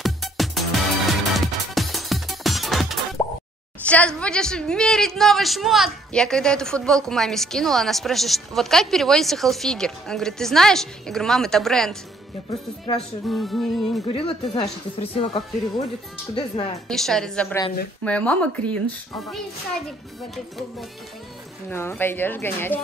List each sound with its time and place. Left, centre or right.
0.0 s music: centre
3.2 s plop: centre
3.8 s a woman's voice: centre
12.4 s speech: centre
13.3 s a woman's voice: centre
14.1 s speech: centre
16.8 s a woman's voice: centre
21.6 s speech: centre